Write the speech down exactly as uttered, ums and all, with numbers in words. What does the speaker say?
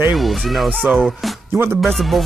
Cables, you know, so you want the best of both.